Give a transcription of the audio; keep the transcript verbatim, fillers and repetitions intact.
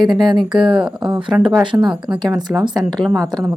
ഇതിന്റെ നിങ്ങൾക്ക് front portion നോക്കിയാൽ മനസ്സിലാവും, സെൻറ്ററിൽ മാത്രം നമുക്ക്.